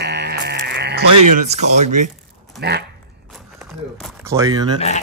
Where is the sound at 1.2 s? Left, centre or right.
Right.